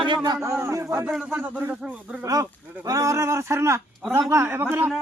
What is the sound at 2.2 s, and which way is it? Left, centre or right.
A man's voice, right.